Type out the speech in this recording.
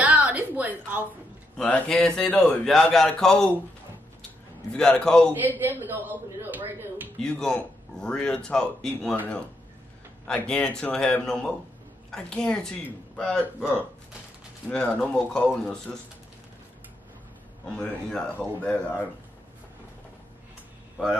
No, this boy is awful. But I can't say though, if y'all got a cold, if you got a cold, they're definitely gonna open it up right now. You gonna real talk eat one of them. I guarantee you don't have no more. I guarantee you, bro. You don't have no more cold in your system. I'm gonna eat out the whole bag of items. But